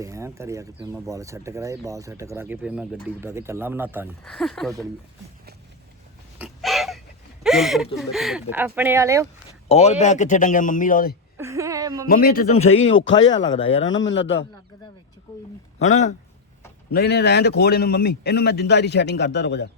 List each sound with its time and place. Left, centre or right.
0.0 s speech: centre
6.4 s a sound: centre
7.9 s speech: centre
9.6 s speech: left
11.3 s a sound: centre
12.0 s speech: left
13.1 s a man's voice: left
13.4 s speech: centre
13.8 s a man's voice: left
15.3 s speech: centre
15.8 s speech: left
16.9 s speech: left